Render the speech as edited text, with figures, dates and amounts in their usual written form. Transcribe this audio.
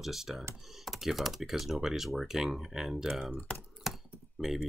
Just give up because nobody's working, and maybe.